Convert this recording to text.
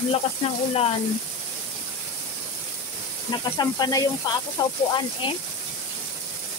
Ang lakas ng ulan. Nakasampa na yung paa ko sa upuan eh.